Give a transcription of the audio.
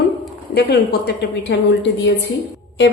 দেখলেন প্রত্যেকটা পিঠে আমি উল্টে দিয়েছি।